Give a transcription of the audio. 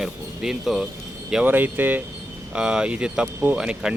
దీంతో ఎవరైతే ఇది తప్పు అని.